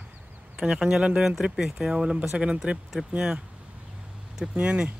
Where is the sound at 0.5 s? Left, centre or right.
Centre.